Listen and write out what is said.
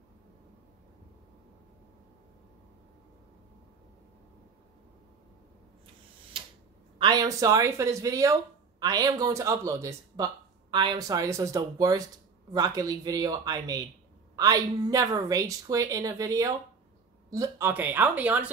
I am sorry for this video. I am going to upload this, but I am sorry. This was the worst Rocket League video I made. I never rage quit in a video. Okay, I'll be honest.